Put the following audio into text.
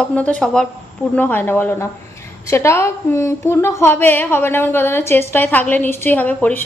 স্বপ্ন তো সবার পূর্ণ হয় না, বলো না? সেটা পূর্ণ হবে, হবে না এমন কথা না, চেষ্টায় থাকলে নিশ্চয়ই হবে।